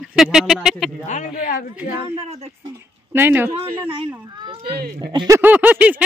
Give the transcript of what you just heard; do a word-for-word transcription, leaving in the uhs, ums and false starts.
ନାଇଁ ନ। ନାଇଁ ନ।